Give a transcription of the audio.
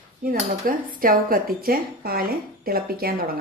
ഇനി നമുക്ക് സ്റ്റൗ കത്തിച്ച് പാല് തിളപ്പിക്കാൻ തുടങ്ങാം.